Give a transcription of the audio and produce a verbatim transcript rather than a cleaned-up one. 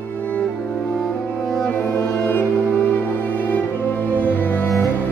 (no speech)